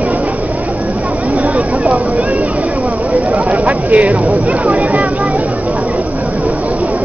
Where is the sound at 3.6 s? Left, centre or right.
Right.